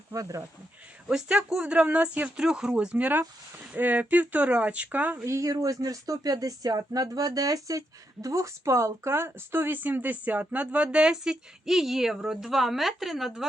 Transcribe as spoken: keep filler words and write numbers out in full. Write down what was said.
Квадратний. Ось ця ковдра в нас є в трьох розмірах. Е, Півторачка, її розмір сто п'ятдесят на два десять, двохспалка сто вісімдесят на два десять і євро два метри на два.